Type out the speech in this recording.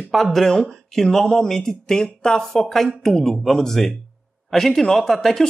Padrão que normalmente tenta focar em tudo, vamos dizer. A gente nota até que o